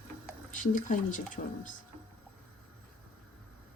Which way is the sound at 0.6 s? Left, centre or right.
Left.